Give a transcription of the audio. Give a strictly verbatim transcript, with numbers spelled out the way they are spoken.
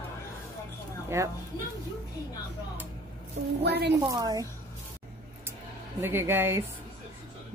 Yep. No, you came out wrong. Eleven. Bye. Look at guys.